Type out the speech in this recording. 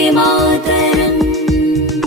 Mataram.